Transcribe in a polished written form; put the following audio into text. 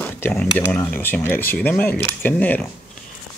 Mettiamo in diagonale così magari si vede meglio perché è nero.